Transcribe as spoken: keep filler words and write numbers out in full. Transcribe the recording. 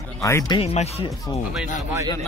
I bait my shit, fool. I mean, am I in it?